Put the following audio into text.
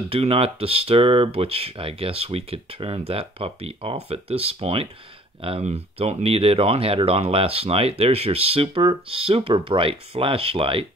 Do not disturb, which I guess we could turn that puppy off at this point. Don't need it on, had it on last night. There's your super, super bright flashlight.